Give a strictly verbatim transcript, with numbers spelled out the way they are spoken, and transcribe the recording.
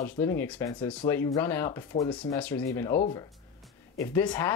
Living expenses so that you run out before the semester is even over. If this happens,